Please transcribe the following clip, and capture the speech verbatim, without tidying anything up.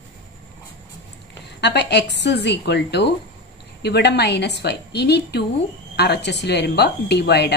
അപ്പൊ X is equal to ഇവിടെ minus five, ഇനി to R H എസിൽ വരുമ്പോൾ ഡിവൈഡ്.